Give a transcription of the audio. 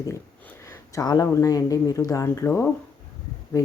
చాలా ఉన్నాయండి. మీరు దాంట్లో.